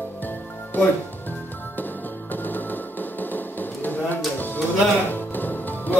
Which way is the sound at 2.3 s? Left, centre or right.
Left.